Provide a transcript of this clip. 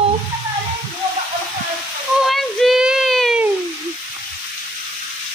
OMG!